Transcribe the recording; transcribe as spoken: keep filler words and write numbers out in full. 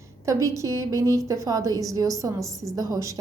Tabii ki beni ilk defa da izliyorsanız siz de hoş